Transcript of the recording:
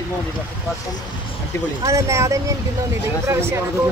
അടിപൊളി. അതന്നെ, അതന്നെ എനിക്ക് തോന്നിയത് ഈ പ്രാവശ്യമാണ്.